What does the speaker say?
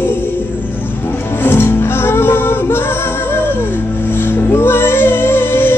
I'm on my way.